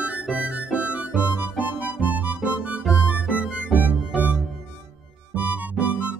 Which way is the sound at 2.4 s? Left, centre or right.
Right.